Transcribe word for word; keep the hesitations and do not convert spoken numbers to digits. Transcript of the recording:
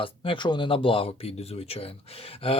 Ну, якщо вони на благо підуть, звичайно. Е,